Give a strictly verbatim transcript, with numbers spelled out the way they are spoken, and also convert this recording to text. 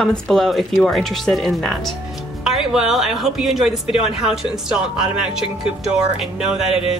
Comments below if you are interested in that. All right, well, I hope you enjoyed this video on how to install an automatic chicken coop door and know that it is.